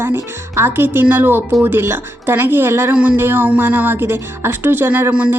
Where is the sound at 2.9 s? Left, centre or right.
Centre.